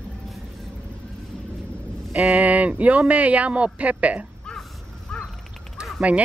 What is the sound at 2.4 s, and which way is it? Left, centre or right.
Speech, right.